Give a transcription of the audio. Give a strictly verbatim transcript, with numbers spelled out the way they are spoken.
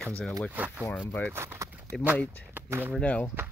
Comes in a liquid form, but it might, you never know.